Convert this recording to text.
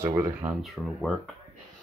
Over their hands from the work.